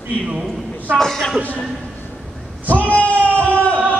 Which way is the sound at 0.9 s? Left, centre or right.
Centre.